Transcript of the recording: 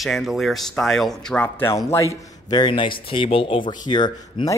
Chandelier style drop down light. Very nice table over here.